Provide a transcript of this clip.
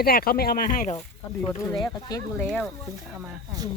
ได้เขาไม่เอามาให้หรอกเขาตรวจดูแล้วเขาเช็คดูแล้วถึงเขาเอามาให้